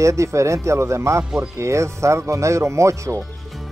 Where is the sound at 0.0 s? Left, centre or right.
Right.